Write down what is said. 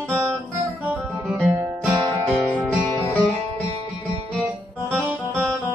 (no speech)